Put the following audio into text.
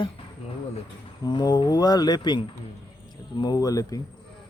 মহুয়া লেপিং। মহুয়া লেপিং।